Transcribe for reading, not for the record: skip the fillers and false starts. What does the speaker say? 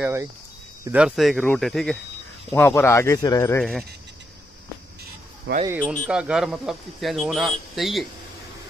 भाई, इधर से एक रूट है, ठीक है, वहाँ पर आगे से रह रहे हैं भाई। उनका घर मतलब कि चेंज होना चाहिए।